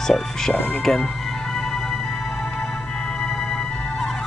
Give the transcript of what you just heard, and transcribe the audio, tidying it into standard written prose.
Sorry for shouting again.